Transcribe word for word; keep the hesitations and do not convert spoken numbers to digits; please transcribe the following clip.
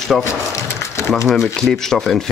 Stoff machen wir mit Klebstoff entfernen.